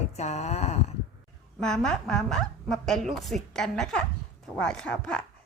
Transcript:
จ้า มามะ มามะ มาเป็นลูกศิษย์กันนะคะ ถวายข้าวพระ